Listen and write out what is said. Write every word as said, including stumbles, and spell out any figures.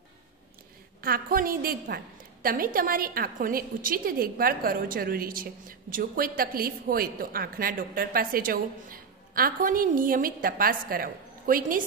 આંખોની દેખભાળ. તમે તમારી આંખોને ઉચિત દેખભાળ કરો જરૂરી છે. જો કોઈ તકલીફ હોય તો આંખના ડૉક્ટર પાસે જવું. આંખોની નિયમિત તપાસ કરાવો. કોઈકની.